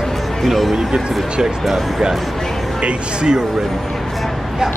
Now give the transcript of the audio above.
You know, when you get to the check stop, you got AC already.